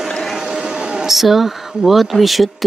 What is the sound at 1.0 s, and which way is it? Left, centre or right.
Speech, centre.